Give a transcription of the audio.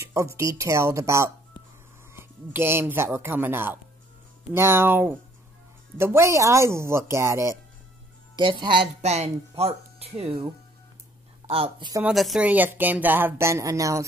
Of details about games that were coming out. Now, the way I look at it, this has been part 2 of some of the 3DS games that have been announced.